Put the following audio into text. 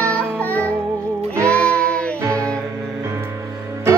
Oh, yeah, yeah.